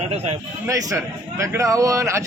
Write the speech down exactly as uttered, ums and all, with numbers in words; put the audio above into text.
नाही सर, दगड आव्हान.